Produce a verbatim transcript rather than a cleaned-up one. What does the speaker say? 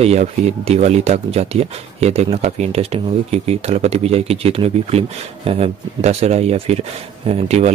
या फिर दिवाली तक जाती है, ये देखना काफ़ी इंटरेस्टिंग होगी, क्योंकि थलपति विजय की जितने भी फिल्म दशहरा या फिर दिवाली।